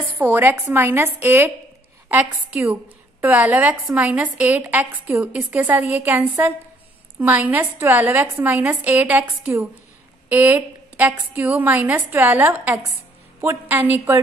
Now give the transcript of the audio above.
4x minus 8x cube, 12x minus 8x cube, इसके साथ ये cancel, minus 12x minus 8x cube, 8x cube minus 12x, put n equal.